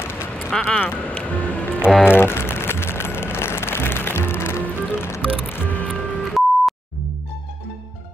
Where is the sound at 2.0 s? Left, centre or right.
Left.